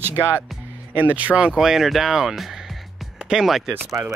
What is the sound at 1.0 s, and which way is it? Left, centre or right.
Speech, right.